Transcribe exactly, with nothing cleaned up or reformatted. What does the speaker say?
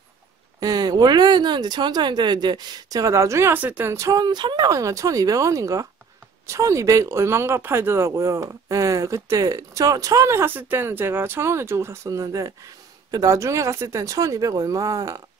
예, 원래는 이제 천 원짜리인데 이제 제가 나중에 왔을 때는 천삼백 원인가 천이백 원인가 천이백 얼마인가 팔더라고요. 예, 그때 저 처음에 샀을 때는 제가 천 원에 주고 샀었는데 그 나중에 갔을 때는 천이백 얼마.